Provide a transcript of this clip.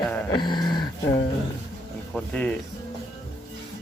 เป็นคนที่